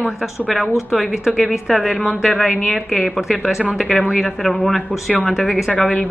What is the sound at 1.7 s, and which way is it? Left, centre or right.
A woman's voice, centre.